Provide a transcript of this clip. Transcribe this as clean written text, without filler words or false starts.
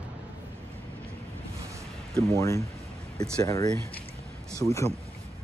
Good morning. It's Saturday. So we come.